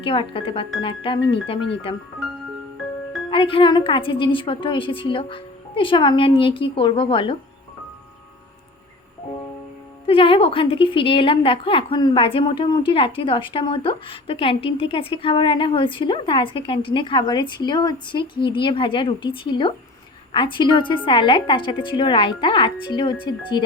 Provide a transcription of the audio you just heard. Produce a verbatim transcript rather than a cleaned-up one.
কেউ আটকাতে পারতো না, একটা আমি নিতামই নিতাম। আর এখানে অনেক কাচের জিনিসপত্র এসেছিলো, তো এসব আমি আর নিয়ে কী করবো বলো। তো যাই হোক, ওখান থেকে ফিরে এলাম। দেখো এখন বাজে মোটামুটি রাত্রি দশটা মতো। তো ক্যান্টিন থেকে আজকে খাবার আনা হয়েছিল। তা আজকে ক্যান্টিনে খাবারে ছিল হচ্ছে ঘি দিয়ে ভাজা রুটি ছিল, আর ছিল হচ্ছে স্যালাড, তার সাথে ছিল রায়তা, আর ছিল হচ্ছে জিরা।